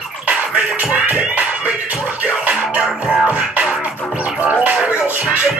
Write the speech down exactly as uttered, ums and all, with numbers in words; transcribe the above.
Make it twerk out, make it twerk out. Get a rumba. And we gon' switch up.